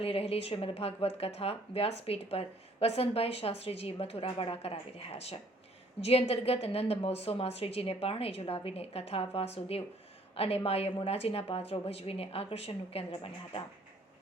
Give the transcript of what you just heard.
રહેલી શ્રીમદ ભાગવત કથા વ્યાસપીઠ પર વસંતભાઈ શાસ્ત્રીજી મથુરાવાળા કરાવી રહ્યા છે, જે અંતર્ગત નંદ મહોત્સવમાં શ્રીજીને પારણે ઝુલાવીને કથા વાસુદેવ અને મા યમુનાજીના પાત્રો ભજવીને આકર્ષણનું કેન્દ્ર બન્યા હતા.